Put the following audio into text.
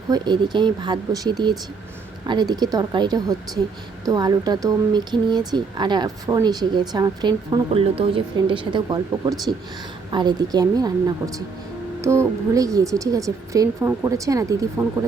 এদিকে আমি ভাত বসিয়ে দিয়েছি, আর এদিকে তরকারিটা হচ্ছে। তো আলুটা তো মেখে নিয়েছি, আর ফোন এসে গেছে, আমার ফ্রেন্ড ফোন করলো, তো ওই যে ফ্রেন্ডের সাথে গল্প করছি, আর এদিকে আমি রান্না করছি। তো ভুলে গিয়েছি, ঠিক আছে, ফ্রেন্ড ফোন করেছে না দিদি ফোন করে।